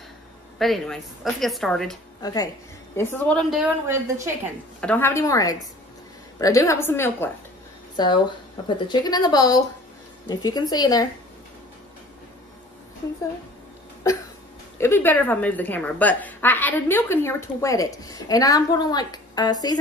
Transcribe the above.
But anyways, let's get started. Okay, this is what I'm doing with the chicken. I don't have any more eggs, but I do have some milk left. So I put the chicken in the bowl. If you can see in there. It'd be better if I moved the camera, but I added milk in here to wet it. And I'm gonna like season.